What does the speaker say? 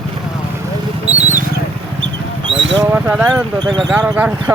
જો વરસાદ આવ્યો ને તો તમે ગારો ગારો.